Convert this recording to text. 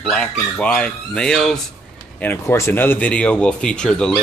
Black and white males. And of course, another video will feature the